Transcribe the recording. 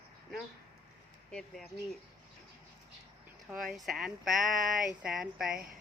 เนาะ เฮ็ดแบบนี้ ค่อยสานไป สานไป